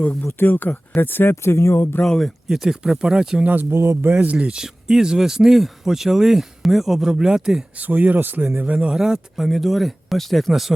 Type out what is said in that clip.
Бутилках. Рецепти в нього брали, і тих препаратів у нас було безліч. І з весни почали ми обробляти свої рослини. Виноград, помідори. Бачите, як на